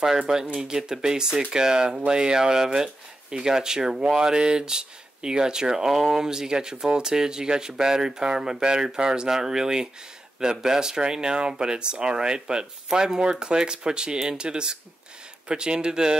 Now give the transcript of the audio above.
Fire button, you get the basic layout of it. You got your wattage, you got your ohms, you got your voltage, you got your battery power. My battery power is not really the best right now, but it's alright. But 5 more clicks put you into the